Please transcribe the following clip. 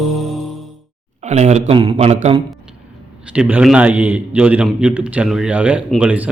அனைவருக்கும் வணக்கம். ஸ்ரீ பிரகன்நாயகி ஜோதிடம் யூடியூப் சேனல் வழியாக உங்களை.